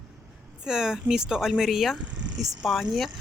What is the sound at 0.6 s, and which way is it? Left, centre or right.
Speech, centre.